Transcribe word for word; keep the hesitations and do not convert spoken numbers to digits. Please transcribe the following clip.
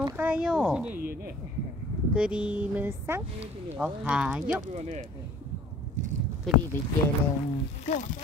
おはよう。クリームさん、おはよう。クリームイケメンくん。